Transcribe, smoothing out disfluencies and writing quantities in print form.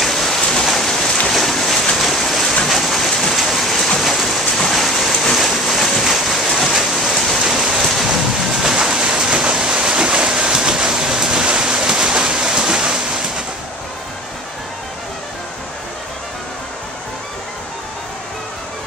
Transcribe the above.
(no speech)